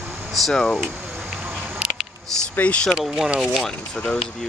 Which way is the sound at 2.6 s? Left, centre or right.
Left.